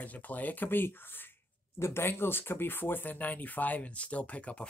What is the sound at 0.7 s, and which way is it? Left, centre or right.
Speech, left.